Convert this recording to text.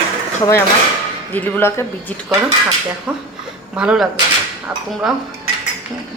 সবাই আমার ডেলি ব্লগে ভিজিট করো আর দেখো, ভালো লাগবে। আর তোমরাও।